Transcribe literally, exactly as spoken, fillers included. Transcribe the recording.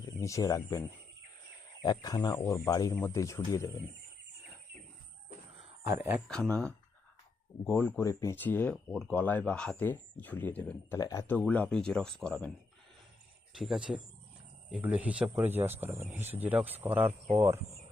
নিচে রাখবেন, একখানা ওর বাড়ির মধ্যে ঝুলিয়ে দেবেন, আর একখানা গোল করে পেঁচিয়ে ওর গলায় বা হাতে ঝুলিয়ে দেবেন। তাহলে এতগুলো আপনি জেরক্স করাবেন, ঠিক আছে? এগুলো হিসাব করে জেরক্স করাবেন। জেরক্স করার পর।